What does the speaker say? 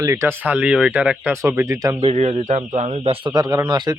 Litre ছালি ওইটার একটা ছবি দিতাম, ভিডিও দিতাম। তো আমি ব্যস্ততার কারণে আসি।